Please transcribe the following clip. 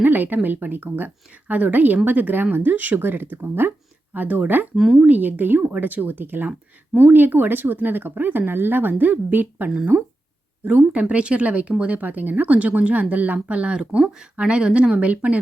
லைட்டாக மெல்ட் பண்ணிக்கோங்க. அதோட 80 கிராம் வந்து சுகர் எடுத்துக்கோங்க. அதோட 3 எக்கையும் உடச்சி ஊற்றிக்கலாம். 3 எக்கு உடச்சி ஊற்றினதுக்கப்புறம் இதை நல்லா வந்து பீட் பண்ணணும். ரூம் டெம்பரேச்சரில் வைக்கும்போதே பார்த்தீங்கன்னா கொஞ்சம் கொஞ்சம் அந்த லம்பெல்லாம் இருக்கும். ஆனால் இது வந்து நம்ம மெல்ட் பண்ணி.